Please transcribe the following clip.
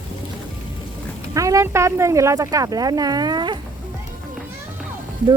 ให้เล่นแป๊บหนึ่งเดี๋ยวเราจะกลับแล้วนะ ดู